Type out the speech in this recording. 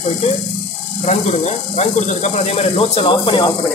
போயிட்டு ரன் கொடுங்க. ரன் கொடுத்ததுக்கப்புறம் அதே மாதிரி லோட் செல் ஆஃப் பண்ணி ஆன் பண்ணி.